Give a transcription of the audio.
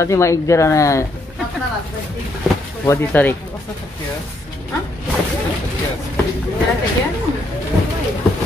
لازم أقدر أنا ودي طريق. ها؟ 3 أكياس؟